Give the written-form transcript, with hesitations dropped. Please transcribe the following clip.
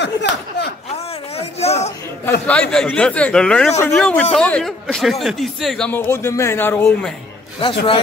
All right, Angel. That's right, baby. Listen. They're learning from you. We told you. I'm 56. I'm an older man, not an old man. That's right.